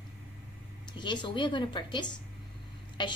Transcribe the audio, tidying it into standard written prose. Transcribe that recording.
Okay, so we are going to practice. I